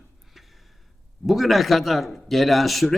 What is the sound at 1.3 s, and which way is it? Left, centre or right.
A man's voice, centre.